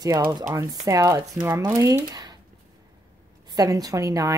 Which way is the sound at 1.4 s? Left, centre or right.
Right.